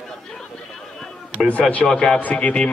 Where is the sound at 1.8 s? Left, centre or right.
Centre.